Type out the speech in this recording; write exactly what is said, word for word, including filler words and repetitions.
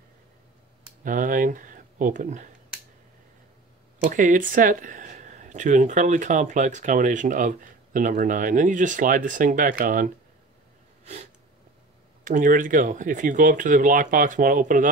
Nine, open. Okay, it's set to an incredibly complex combination of the number nine. Then you just slide this thing back on and you're ready to go. If you go up to the lockbox and want to open it up,